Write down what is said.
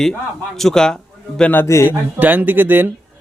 চুকা বেনা দিয়ে ডাইন দিকে দেন।